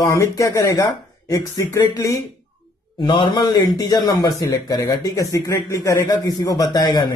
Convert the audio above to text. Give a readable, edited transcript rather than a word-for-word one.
तो अमित क्या करेगा, एक secretly normal integer number select करेगा, ठीक है, सीक्रेटली करेगा, किसी को बताएगा नहीं।